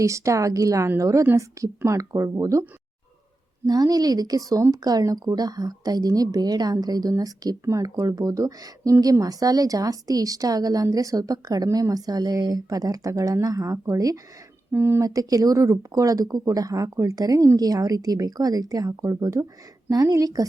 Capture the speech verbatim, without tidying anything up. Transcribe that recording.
ಇಷ್ಟ ಆಗಿಲ್ಲ ಅನ್ನೋರು ಅದನ್ನ ಸ್ಕಿಪ್ ಮಾಡ್ಕೊಳ್ಬೋದು. ನಾನಿಲ್ಲಿ ಇದಕ್ಕೆ ಸೋಂಪು ಕಾಳನ್ನ ಕೂಡ ಹಾಕ್ತಾಯಿದ್ದೀನಿ. ಬೇಡ ಅಂದರೆ ಇದನ್ನು ಸ್ಕಿಪ್ ಮಾಡ್ಕೊಳ್ಬೋದು. ನಿಮಗೆ ಮಸಾಲೆ ಜಾಸ್ತಿ ಇಷ್ಟ ಆಗಲ್ಲ ಅಂದರೆ ಸ್ವಲ್ಪ ಕಡಿಮೆ ಮಸಾಲೆ ಪದಾರ್ಥಗಳನ್ನು ಹಾಕ್ಕೊಳ್ಳಿ. ಮತ್ತು ಕೆಲವರು ರುಬ್ಕೊಳ್ಳೋದಕ್ಕೂ ಕೂಡ ಹಾಕ್ಕೊಳ್ತಾರೆ. ನಿಮಗೆ ಯಾವ ರೀತಿ ಬೇಕೋ ಅದೇ ರೀತಿ ಹಾಕ್ಕೊಳ್ಬೋದು. ನಾನಿಲ್ಲಿ ಕಸ್.